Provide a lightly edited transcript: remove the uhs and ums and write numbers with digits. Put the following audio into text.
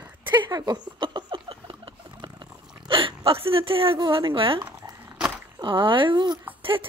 퇴하고. 박스는 퇴하고 하는 거야? 아이고, 퇴.